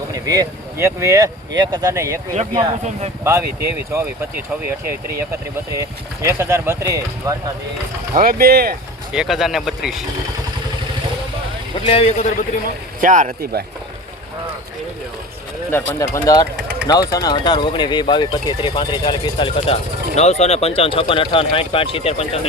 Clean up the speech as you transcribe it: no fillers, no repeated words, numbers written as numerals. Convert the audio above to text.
19, 20, 21, 1021 રૂપિયા. 22, 23, 24, 25, 26, 28, 30, 31, 32, 1032, Dwarkadhish. હવે બે. 1032. કેટલી આવી 1032માં? ચાર હતી ભાઈ. 15, 15, 15, 918, 19, 20, 22, 25, 30, 35, 40, 45, 50, 955, 56, 58, 60, 5, 70, 75.